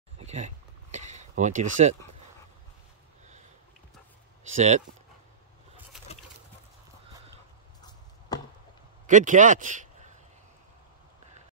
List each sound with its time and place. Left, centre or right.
0.2 s a sound: centre
4.5 s speech: centre
9.0 s a man's voice: centre